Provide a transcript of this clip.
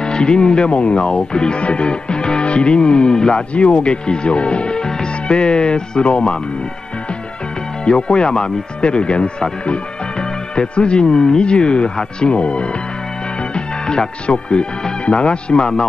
キリンレモンがお送りするキリンラジオ劇場スペースロマン。横山光輝原作、鉄人28号。脚色長島直。